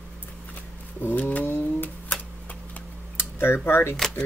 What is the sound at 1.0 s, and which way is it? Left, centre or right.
Speech, left.